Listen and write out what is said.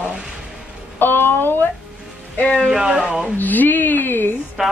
OMG. Stop.